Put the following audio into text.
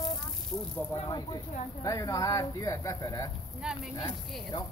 Útba van a izé. Bejön a hárti, jöhet befele. Nem, még nincs kész. Ja.